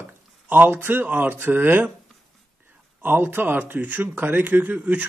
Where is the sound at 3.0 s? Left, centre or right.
Right.